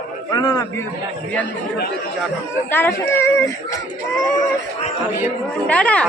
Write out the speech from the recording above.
না না, 42 দাঁড়া দাঁড়া।